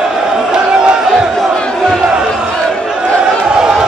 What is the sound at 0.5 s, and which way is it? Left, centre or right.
Crowd, right.